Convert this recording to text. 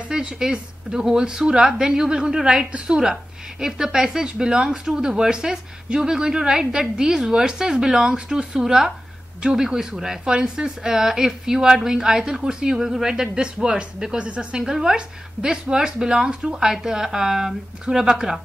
Passage is the whole surah, then you will going to write the surah. If the passage belongs to the verses, you will going to write that these verses belongs to surah, जो भी कोई सूरा है. For instance, if you are doing Ayatul Kursi, you will write that this verse, because it's a single verse, this verse belongs to Surah Baqarah.